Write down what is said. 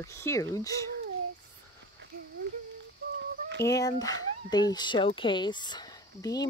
Huge. And they showcase the